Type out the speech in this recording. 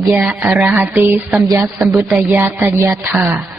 Arahati Samyak Sambuddhaya Tayatha.